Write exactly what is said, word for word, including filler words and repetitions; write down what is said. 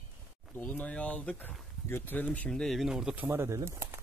Dolunay'ı aldık. Götürelim şimdi evin orada tımar edelim.